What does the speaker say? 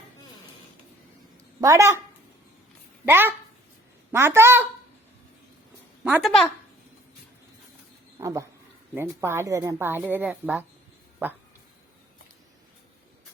ബാടാ ഡാ മാത്തോ, മാത്തോ ബാ. ആ ബാ, ഞാൻ പാല് തരാം, പാല് തരാം, ബാ ബാ.